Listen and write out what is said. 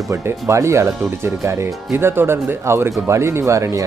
ஏற்பட்டு வலியால துடிச்சிருக்காரு. இதை தொடர்ந்து அவருக்கு வலி நிவாரணி.